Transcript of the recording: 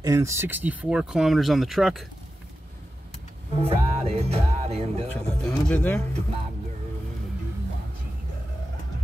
And 64 kilometers on the truck. Turn that down a bit there.